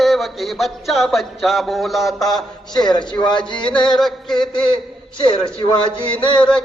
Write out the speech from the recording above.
देवकी बच्चा बच्चा बोला था. शेर शिवाजी ने रखी थी, शेर शिवाजी ने.